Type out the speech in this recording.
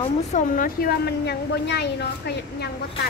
ທ່ານຜູ້ຊົມເນາະ ທີ່ວ່າມັນຍັງບໍ່ໃຫຍ່ເນາະ ກໍຍັງບໍ່ຕັ